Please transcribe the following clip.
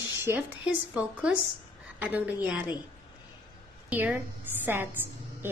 Shift his focus, anong nangyari? Fear sets.